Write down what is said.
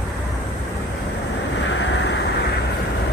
(no speech)